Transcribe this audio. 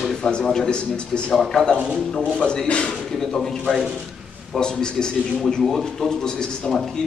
Poder fazer um agradecimento especial a cada um. Não vou fazer isso porque eventualmente posso me esquecer de um ou de outro. Todos vocês que estão aqui.